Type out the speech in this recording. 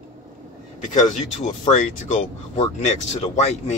Because you too afraid to go work next to the white man.